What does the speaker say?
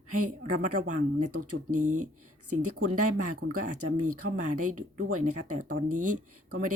ให้ระมัดระวังในตรงจุดนี้ สิ่งที่คุณได้มาคุณก็อาจจะมีเข้ามาได้ด้วยนะคะ แต่ตอนนี้ก็ไม่ได้